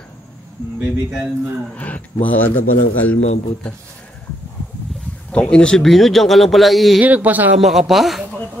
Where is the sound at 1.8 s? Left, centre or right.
Left.